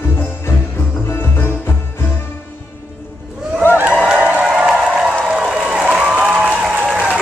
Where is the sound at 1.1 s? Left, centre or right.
Left.